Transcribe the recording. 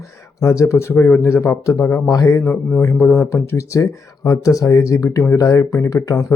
राज्य प्रसूती योजनेच्या बाबतीत बघा, माहे नोव्हेंबर 2025चे अर्थसहाय्य DBT म्हणजे direct benefit transfer.